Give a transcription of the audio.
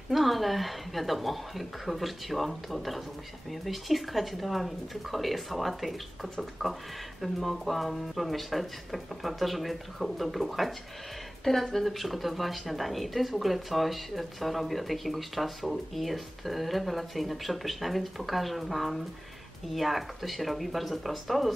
No ale wiadomo, jak wróciłam, to od razu musiałam je wyściskać, dałam im cykorię, sałatę i wszystko, co tylko mogłam wymyśleć, tak naprawdę, żeby je trochę udobruchać. Teraz będę przygotowywała śniadanie i to jest w ogóle coś, co robię od jakiegoś czasu i jest rewelacyjne, przepyszne, więc pokażę Wam, jak to się robi bardzo prosto.